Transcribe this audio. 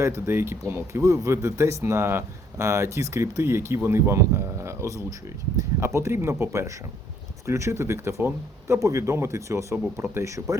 Деякі помилки. Ви ведетесь на ті скрипти, які вони вам озвучують. А потрібно, по-перше, включити диктофон та повідомити цю особу про те, що перш